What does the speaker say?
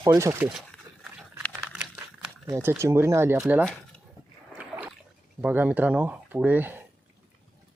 पळू शकते. याच्या चिंबोरी नाही आली आपल्याला. बघा मित्रांनो, पुढे.